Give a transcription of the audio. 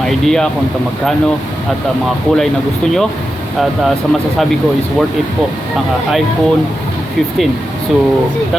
Idea kung magkano at mga kulay na gusto nyo. At sa masasabi ko is worth it po ang iPhone 15. So, that's